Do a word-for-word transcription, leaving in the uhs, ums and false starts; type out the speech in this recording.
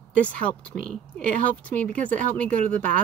This helped me. It helped me because it helped me go to the bathroom.